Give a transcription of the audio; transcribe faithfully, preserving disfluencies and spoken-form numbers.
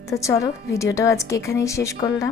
তো চলো, ভিডিওটাও আজকে এখানেই শেষ করলাম।